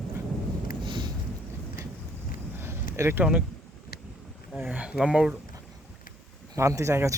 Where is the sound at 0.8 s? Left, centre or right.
Right.